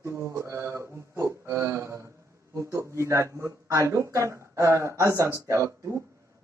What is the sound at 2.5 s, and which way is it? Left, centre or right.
Speech, right.